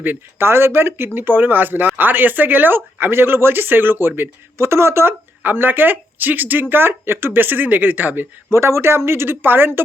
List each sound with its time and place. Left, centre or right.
0.0 s speech: right
5.4 s speech: right
8.4 s speech: right